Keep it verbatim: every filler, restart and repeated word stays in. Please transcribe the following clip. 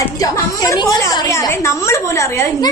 നമ്മൾ പോലും അറിയാതെ നമ്മൾ പോലും അറിയാതെ.